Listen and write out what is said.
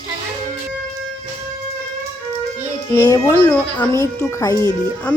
মেয়ে বলল আমি একটু খাইয়ে দিই। আমি।